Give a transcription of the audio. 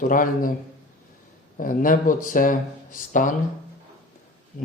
Натуральне небо – це стан.